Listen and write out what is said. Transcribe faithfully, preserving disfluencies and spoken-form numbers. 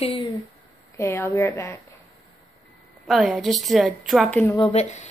Okay, I'll be right back. Oh yeah, just to drop in a little bit.